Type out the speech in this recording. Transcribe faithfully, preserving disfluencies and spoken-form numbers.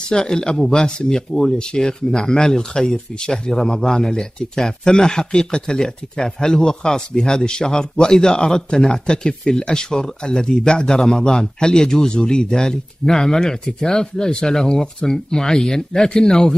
السائل أبو باسم يقول: يا شيخ، من أعمال الخير في شهر رمضان الاعتكاف، فما حقيقة الاعتكاف؟ هل هو خاص بهذا الشهر؟ وإذا أردت أن أعتكف في الأشهر الذي بعد رمضان هل يجوز لي ذلك؟ نعم، الاعتكاف ليس له وقت معين، لكنه في